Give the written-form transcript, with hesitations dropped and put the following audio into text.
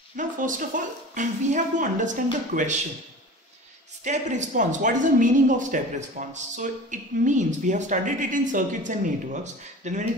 Now first of all, we have to understand the question. Step response, what is the meaning of step response? So it means we have studied it in circuits and networks. Then when it